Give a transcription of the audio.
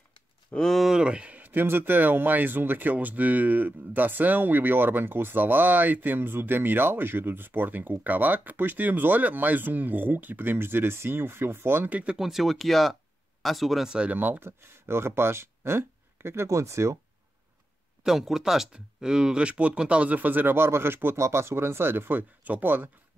Ora bem, temos até mais um daqueles de ação, o Willi Orban com o Szalai, temos o Demiral, jogador do Sporting, com o Kabak. Depois temos, olha, mais um rookie, podemos dizer assim, o Phil Foden. O que é que te aconteceu aqui à sobrancelha, malta? O rapaz, hã? O que é que lhe aconteceu? Então, cortaste, raspou-te quando estavas a fazer a barba, raspou-te lá para a sobrancelha, foi? Só pode.